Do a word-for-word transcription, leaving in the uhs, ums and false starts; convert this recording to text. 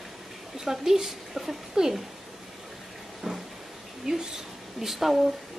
Just like this, perfect clean. Use this towel.